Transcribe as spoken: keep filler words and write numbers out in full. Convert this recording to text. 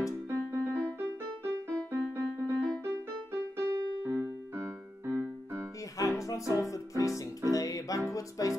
He hangs round Salford Precinct with a backwards base.